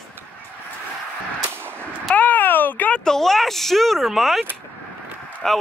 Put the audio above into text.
Oh, got the last shooter, Mike. That